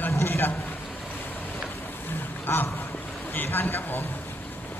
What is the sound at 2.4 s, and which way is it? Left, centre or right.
Duck, left.